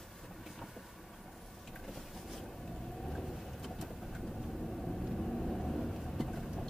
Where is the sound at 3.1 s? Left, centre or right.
Centre.